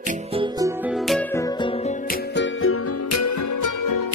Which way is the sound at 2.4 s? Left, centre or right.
Left.